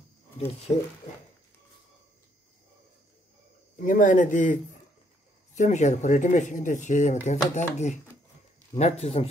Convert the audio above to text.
འདི་བྱེད། སྔོན་མ་ཡིན་ན་འདི་བཙེམ་བཞག་ཁོ་རེ་ཌི་མེཌ་འདི་བྱེད་ཡིན་པ། དེང་སང་ད་འདི་ནཊ་ཚུ་ཙམ།